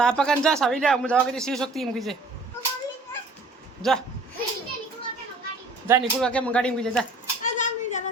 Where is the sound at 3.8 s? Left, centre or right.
Centre.